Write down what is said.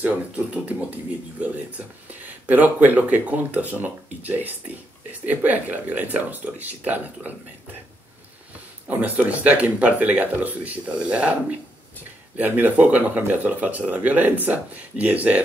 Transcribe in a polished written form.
Sono tutti motivi di violenza. Però quello che conta sono i gesti. E poi anche la violenza ha una storicità, naturalmente. Ha una storicità che in parte è legata alla storicità delle armi. Le armi da fuoco hanno cambiato la faccia della violenza, gli eserciti.